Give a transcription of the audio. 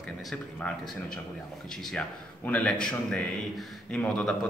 Mese prima, anche se noi ci auguriamo che ci sia un election day in modo da poter